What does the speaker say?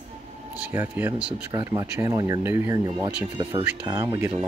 So yeah, if you haven't subscribed to my channel and you're new here and you're watching for the first time, we get a lot